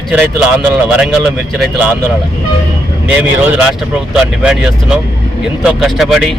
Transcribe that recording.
మిర్చి రైతుల ఆందోళన, వరంగల్లో మిర్చి రైతుల ఆందోళన. మేము ఈరోజు రాష్ట్ర ప్రభుత్వాన్ని డిమాండ్ చేస్తున్నాం. ఎంతో కష్టపడి